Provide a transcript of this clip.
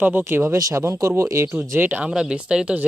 পাবো, কিভাবে সেবন করব, A to Z আমরা বিস্তারিত।